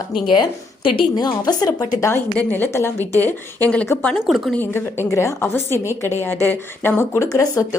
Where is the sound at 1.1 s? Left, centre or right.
Left.